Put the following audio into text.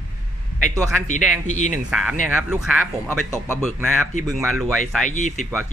ไอตัวคันสีแดง PE 13เนี่ยครับลูกค้าผมเอาไปตกปลาบึกนะครับที่บึงมารวยไซส์20กว่า